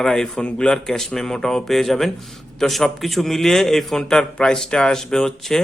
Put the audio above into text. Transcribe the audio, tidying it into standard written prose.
এই ফোনগুলোর ক্যাশ মেমোটাও পেয়ে যাবেন। তো সবকিছু মিলিয়ে এই ফোনটার প্রাইসটা আসবে হচ্ছে